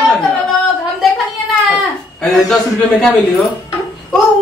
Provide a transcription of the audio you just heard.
लोग हम देखनी है ना। अरे 10 रुपये में क्या मिली हो? ओ।